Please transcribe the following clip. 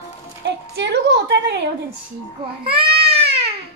哎，姐，如果我戴那个有点奇怪。啊。